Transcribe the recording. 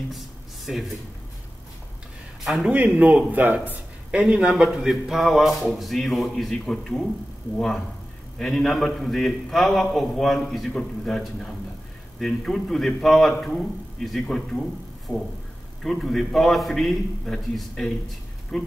6, 7. And we know that any number to the power of 0 is equal to 1. Any number to the power of 1 is equal to that number. Then 2 to the power 2 is equal to 4. 2 to the power 3, that is 8. 2